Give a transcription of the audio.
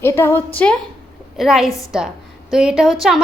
এটা হচ্ছে রাইসটা। তো এটা হচ্ছে আমার।